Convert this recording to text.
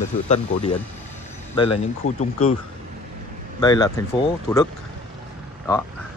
Biệt thự Tân Cổ Điển. Đây là những khu chung cư. Đây là thành phố Thủ Đức. Đó.